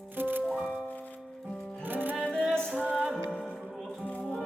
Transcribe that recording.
내 산으로.